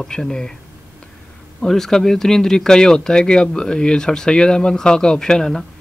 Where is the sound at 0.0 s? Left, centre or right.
Centre.